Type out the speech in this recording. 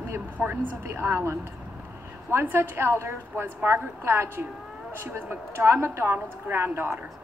The importance of the island. One such elder was Margaret Gladue. She was John MacDonald's granddaughter.